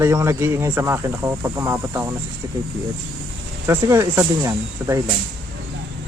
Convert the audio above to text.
Yung nag-iingay sa makina ko pag umabot ako ng 60 kph. So siguro isa din yan sa dahilan.